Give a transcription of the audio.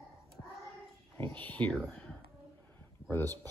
Right here, where this